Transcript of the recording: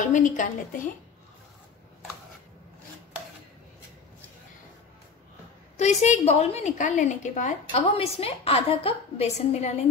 में निकाल लेते हैं। तो इसे एक बाउल में निकाल लेने के बाद अब हम इसमें आधा कप बेसन मिला लेंगे।